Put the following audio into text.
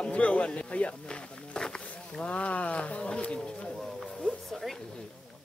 哇！ Sorry.